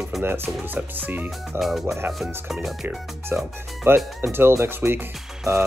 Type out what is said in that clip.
From that, so we'll just have to see what happens coming up here. So, but until next week,